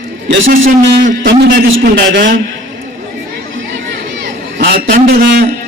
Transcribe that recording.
ಯಶಸ್ಸನ್ನು ತಮ್ಮದಾಗಿಸಿಕೊಂಡಾಗ ಆ ತಂಡದ.